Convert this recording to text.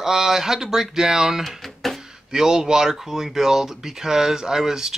I had to break down the old watercooling build because I was